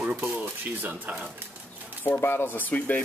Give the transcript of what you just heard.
We're gonna put a little cheese on top. 4 bottles of Sweet Baby.